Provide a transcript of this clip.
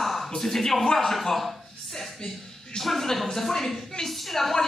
On s'était dit au revoir, je crois. Certes, mais je ne voudrais pas vous affoler, mais si la moelle